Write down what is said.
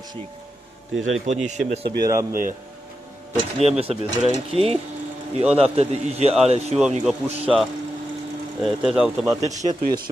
To jeżeli podniesiemy sobie ramię, to tniemy sobie z ręki i ona wtedy idzie, ale siłownik opuszcza też automatycznie. Tu jest.